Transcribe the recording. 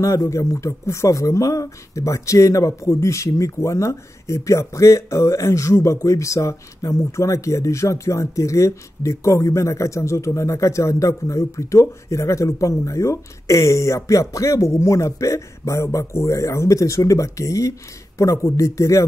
Donc ya moto akufa vraiment, batie na baproduit chimique wana. Et puis après, un jour bakoyebisa na motu wana qu'il y a des gens qui ont enterré des corps humains na kati ya nzoto, na kati ya ndako na yo plutôt, et na kati ya lopango na yo. Et puis après bokomona mpe azobeta lisolo nde bakei mpona kodéterrer.